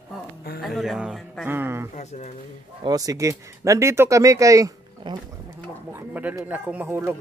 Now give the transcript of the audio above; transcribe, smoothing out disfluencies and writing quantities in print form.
Oo. Ano lang yan, parang O sige. Nandito kami kay madali na akong mahulog.